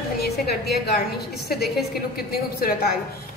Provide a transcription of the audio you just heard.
धनिया से कर दिया गार्निश। इससे देखें इसकी लुक कितनी खूबसूरत आ रही।